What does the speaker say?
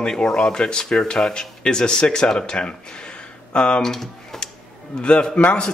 The Ore Object Sphere Touch is a 6 out of 10. The mouse